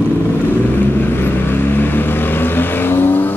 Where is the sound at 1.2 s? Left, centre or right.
Left.